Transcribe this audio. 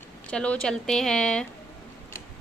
चलो चलते हैं।